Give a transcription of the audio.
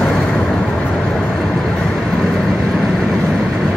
(no speech)